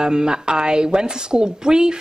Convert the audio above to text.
I went to school.